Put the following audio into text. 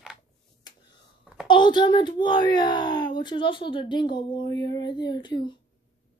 Ultimate Warrior, which is also the Dingo Warrior right there too.